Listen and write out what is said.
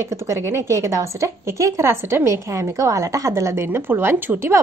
එකතු කරගෙන එක එක දවසට එක එක රසට මේ කෑම එක ඔයාලට හදලා දෙන්න පුළුවන් චූටි.